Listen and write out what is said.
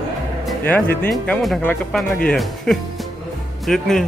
Ya, Zidni, kamu udah kelakepan lagi ya? Zidni.